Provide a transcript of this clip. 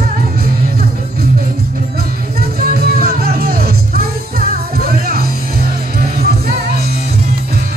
¡Cantamos! ¡Por allá!